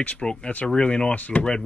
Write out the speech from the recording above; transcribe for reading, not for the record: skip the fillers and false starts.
Mixbrook. That's a really nice little red.